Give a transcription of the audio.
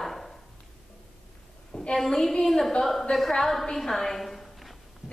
And leaving the crowd behind,